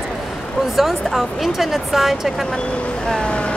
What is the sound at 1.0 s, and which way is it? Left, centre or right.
Speech, centre.